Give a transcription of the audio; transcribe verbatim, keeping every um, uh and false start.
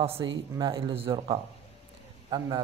رصاصي مائل للزرقاء. أما.